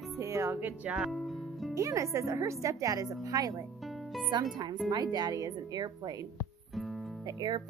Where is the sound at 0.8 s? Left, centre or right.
Centre.